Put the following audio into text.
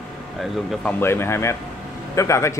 Đấy, dùng cho phòng 10 12 mét. Tất cả các.